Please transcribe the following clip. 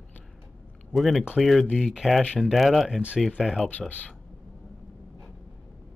We're going to clear the cache and data and see if that helps us.